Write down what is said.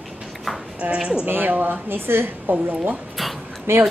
没有啊，你是保罗啊，没有。